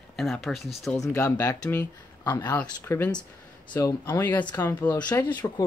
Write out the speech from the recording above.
And that person still hasn't gotten back to me, Alex Cribbins. So I want you guys to comment below. Should I just record